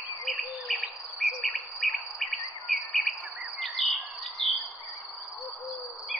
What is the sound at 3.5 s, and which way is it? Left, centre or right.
Bird vocalization, centre.